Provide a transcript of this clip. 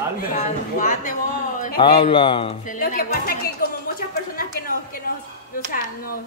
Calmate vos. Habla. Lo que pasa es que como muchas personas que nos, o sea, nos.